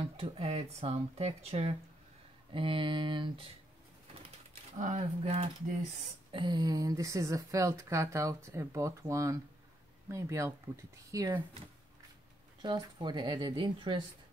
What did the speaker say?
To add some texture, and I've got this, and this is a felt cutout. I bought one. Maybe I'll put it here just for the added interest.